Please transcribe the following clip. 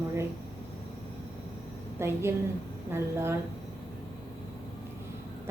தையல் நல்லாள்.